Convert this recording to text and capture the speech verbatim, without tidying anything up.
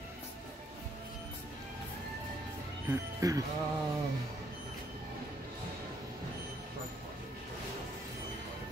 Um.